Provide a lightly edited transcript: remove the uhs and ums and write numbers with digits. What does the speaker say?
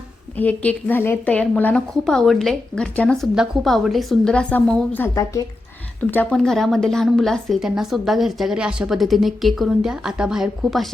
हे केक झाले तयार. मुलांना खूप आवडले, घरच्यांनासुद्धा खूप आवडले. सुंदर असा मऊ झालता केक. तुमच्या पण घरामध्ये लहान मुलं असतील त्यांनासुद्धा घरच्या घरी अशा पद्धतीने केक करून द्या. आता बाहेर खूप असे.